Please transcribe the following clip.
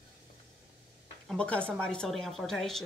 And because somebody's so damn flirtatious.